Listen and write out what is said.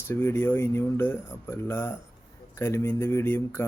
Video ഇനിയുണ്ട്. അപ്പോൾ എല്ലാ കരിമീന്റെ വീഡിയോയും.